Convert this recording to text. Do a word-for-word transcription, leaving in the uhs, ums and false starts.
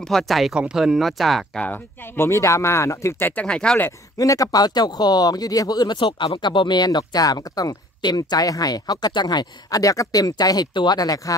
พอใจของเพิ่นเนาะจ้ากะบ่มีดราม่าเนาะ ถืกใจจั่งให้เขาแหละ เงินในกระเป๋าเจ้าของ อยู่ดีให้ผู้อื่นมาซกเอา มันก็บ่แม่นดอกจ้า มันก็ต้องเต็มใจให้ เฮาก็จั่งให้ อ่ะ เดี๋ยวก็เต็มใจให้ตัวนั่นแหละค่ะ